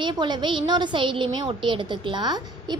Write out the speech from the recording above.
இதே போலவே இன்னொரு சைட்லேயுமே ஒட்டி எடுத்துக்கலாம்.